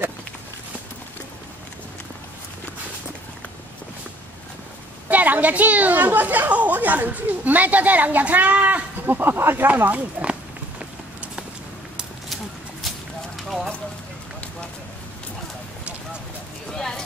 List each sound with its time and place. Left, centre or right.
5.1 s speech: right
13.4 s clip-clop: centre
16.7 s a sound: centre